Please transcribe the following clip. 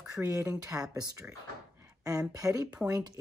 Creating tapestry. And petit point